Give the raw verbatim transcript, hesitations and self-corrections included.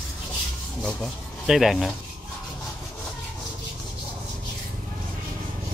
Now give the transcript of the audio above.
Đâu có. Cháy đèn hả?